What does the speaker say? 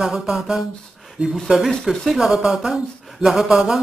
La repentance. Et vous savez ce que c'est que la repentance? La repentance,